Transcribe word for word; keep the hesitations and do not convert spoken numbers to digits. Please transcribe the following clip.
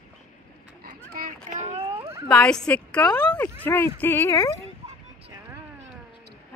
Bicycle, it's right there.